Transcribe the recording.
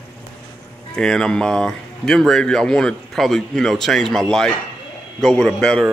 And I'm getting ready. I want to probably, you know, change my light, go with a better